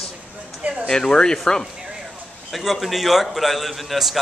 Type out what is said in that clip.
And where are you from? I grew up in New York, but I live in